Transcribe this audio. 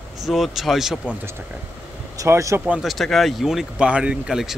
650 টাকায়, 650 টাকা unique Bahrain collection.